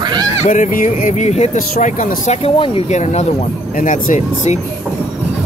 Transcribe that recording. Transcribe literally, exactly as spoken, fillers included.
But if you if you hit the strike on the second one, you get another one, and that's it. See?